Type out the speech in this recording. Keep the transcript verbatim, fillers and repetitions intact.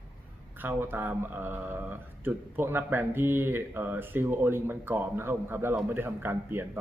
เข้าตาม จุดพวกหน้าแปลนที่ซีล O-ring มันกรอบนะครับผมครับแล้วเราไม่ได้ทำการเปลี่ยน